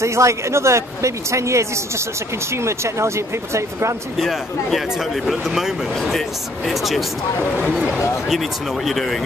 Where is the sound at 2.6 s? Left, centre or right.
Right.